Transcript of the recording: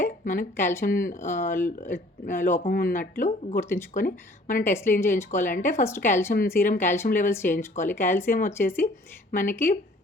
మనకు కాల్షియం లోపం ఉన్నట్లు గుర్తుంచుకొని మనం టెస్ట్లు ఏం చేయించుకోవాలంటే first serum calcium levels చేయించుకోవాలి. కాల్షియం వచ్చేసి మనకి